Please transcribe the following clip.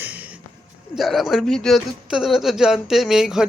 যারা আমার ভিডিও দেখতো তারা তো জানতে আমি এই ঘর।